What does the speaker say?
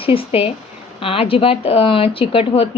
शिजते, अजिबात चिकट होत.